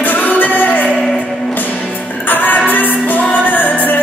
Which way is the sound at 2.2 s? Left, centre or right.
Left.